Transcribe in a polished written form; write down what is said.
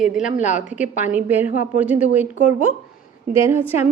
দিয়ে দিলাম, লাউ থেকে পানি বের হওয়া পর্যন্ত ওয়েট করব। দেন হচ্ছে আমি